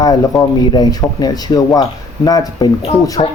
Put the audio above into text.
แล้วก็มีแรงชกเนี่ยเชื่อว่าน่าจะเป็นคู่ชก